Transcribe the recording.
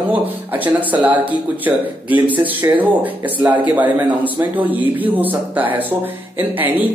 हो, अचानक सलार की कुछ ग्लिम्पसेस शेयर हो या सलार के बारे में अनाउंसमेंट हो, ये भी हो सकता है। सो इन एनी